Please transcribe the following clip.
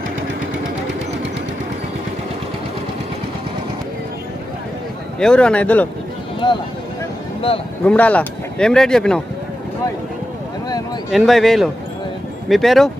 ఎవరు అన్న ఎద్దులు? గుమ్డాల. ఏం రేట్ చెప్పినావు? 80,000. మీ పేరు?